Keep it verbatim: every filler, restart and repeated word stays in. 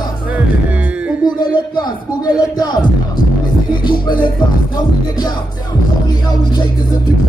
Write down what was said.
Ubukele kasi, bukele down. Ngikhuphele fast, now we get down. Only how we take is if you.